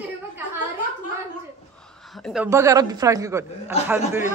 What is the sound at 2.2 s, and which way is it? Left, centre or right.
A woman's voice, centre.